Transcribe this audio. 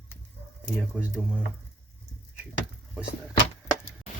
Якось думаю. Чик. Ось так.